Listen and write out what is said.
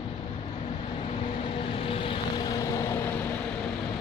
(no speech)